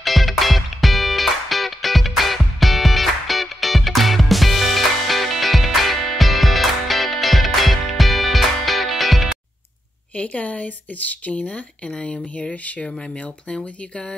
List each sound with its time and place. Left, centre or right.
0.0 s music: centre
10.2 s speech: left
12.8 s speech: centre